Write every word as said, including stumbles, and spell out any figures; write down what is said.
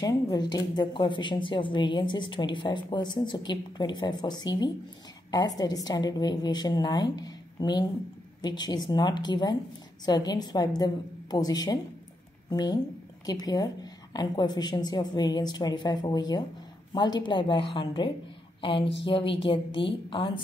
We'll take the coefficient of variance is twenty-five percent, so keep twenty-five for C V. S, that is standard deviation nine, mean which is not given, so again swipe the position, mean keep here, and coefficient of variance twenty-five over here, multiply by hundred, and here we get the answer.